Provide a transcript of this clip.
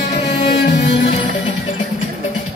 (no speech)